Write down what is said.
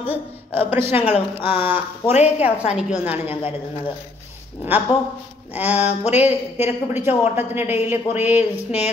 പ്രശ്നങ്ങളും കുറേയൊക്കെ അവസാനിക്കുമെന്നാണ് ഞാൻ കരുതുന്നത്. അപ്പോൾ കുറേ തിരക്ക് പിടിച്ച ഓട്ടത്തിനിടയിൽ കുറേ സ്നേഹ.